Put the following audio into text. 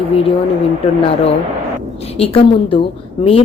వీడియోని వింటున్నారో ఇక ముందు మీరు.